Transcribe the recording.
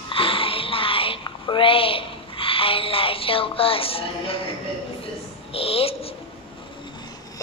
I like bread. I like yogurt. It's